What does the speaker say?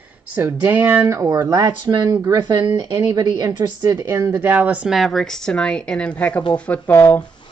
So Dan or Latchman, Griffin, anybody interested in the Dallas Mavericks tonight in Impeccable Football?